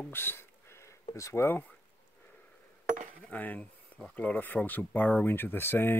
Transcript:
As well, and like a lot of frogs will burrow into the sand.